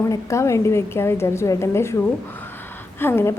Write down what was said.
ഉണക്കാൻ വേണ്ടി വെക്കാൻ വിചാരിച്ചു ഏട്ടന്റെ ഷൂ. അങ്ങനെ.